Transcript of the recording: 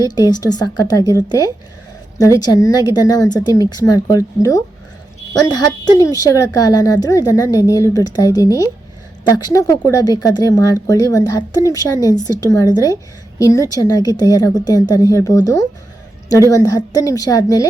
Taste ಸಖತ್ತಾಗಿರುತ್ತೆ. ನೋಡಿ, ಚೆನ್ನಾಗಿ ಇದನ್ನು ಒಂದ್ಸತಿ ಮಿಕ್ಸ್ ಮಾಡಿಕೊಂಡು ಒಂದು 10 ನಿಮಿಷಗಳ ಕಾಲನಾದರೂ ಇದನ್ನು ನೆನೆಯಲು ಬಿಡ್ತಾಯಿದ್ದೀನಿ. ತಕ್ಷಣಕ್ಕೂ ಕೂಡ ಬೇಕಾದರೆ ಮಾಡ್ಕೊಳ್ಳಿ. ಒಂದು 10 ನಿಮಿಷ ನೆನೆಸಿಟ್ಟು ಮಾಡಿದ್ರೆ ಇನ್ನೂ ಚೆನ್ನಾಗಿ ತಯಾರಾಗುತ್ತೆ ಅಂತಲೇ ಹೇಳ್ಬೋದು. ನೋಡಿ, ಒಂದು 10 ನಿಮಿಷ ಆದಮೇಲೆ.